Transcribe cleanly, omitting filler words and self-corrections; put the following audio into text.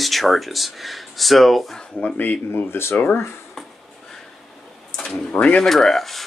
Charges. So let me move this over and bring in the graph.